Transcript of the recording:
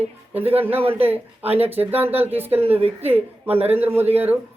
ఎందుకంటున్నామంటే ఆయన యొక్క సిద్ధాంతాలు తీసుకెళ్ళిన వ్యక్తి మన నరేంద్ర మోదీ గారు.